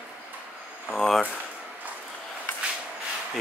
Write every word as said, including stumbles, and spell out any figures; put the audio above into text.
और।